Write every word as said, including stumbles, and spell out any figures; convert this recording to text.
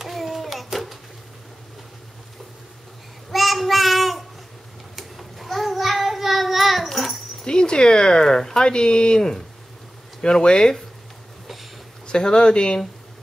Dean's here. Hi, Dean. You wanna wave? Say hello, Dean.